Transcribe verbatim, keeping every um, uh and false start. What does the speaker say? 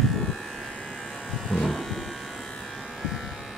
Hmm.